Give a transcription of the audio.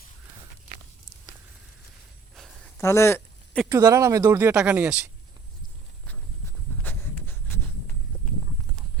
তাহলে একটু দাঁড়ান, আমি দৌড় দিয়ে টাকা নিয়ে আসি।